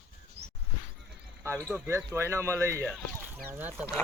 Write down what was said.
આવી તો ભેંસ ચોયના મળે યાર. ના ના.